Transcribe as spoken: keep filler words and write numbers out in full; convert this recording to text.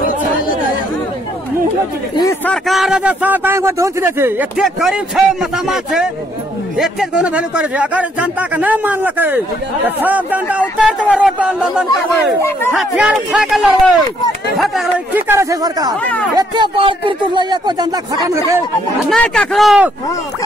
ई सरकार जे सब बैंक में धोच दै छै, एते गरीब छै, समाज छै, एते कोनो वैल्यू करै छै। अगर जनता के नहि मानलकै तऽ सब जनता उतर जेबै रोड पर, आंदोलन करबै, हथियार उठा के लड़बै। की करै छै सरकार? एते बाढ़ पीड़ित उठलै, एको जनता के खतम छै नहि ककरो।